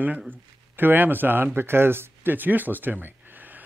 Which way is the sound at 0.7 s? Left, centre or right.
Right.